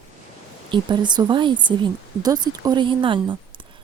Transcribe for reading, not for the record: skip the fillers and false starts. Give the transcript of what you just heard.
І пересувається він досить оригінально.